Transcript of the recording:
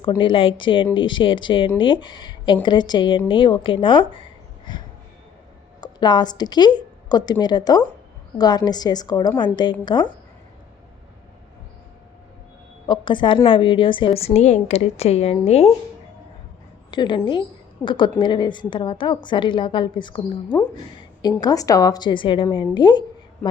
Like చేయండి, share చేయండి, encourage చేయండి, ఓకేనా? లాస్ట్కి కొత్తిమీరతో గార్నిష్ చేసుకోవడం అంతే. ఇంకా ఒక్కసారి నా వీడియో సేల్స్ని ఎంకరేజ్ చేయండి. చూడండి, ఇంకా కొత్తిమీర వేసిన తర్వాత ఒకసారి ఇలా కలిపేసుకుందాము. ఇంకా స్టవ్ ఆఫ్ చేసేయడమే అండి.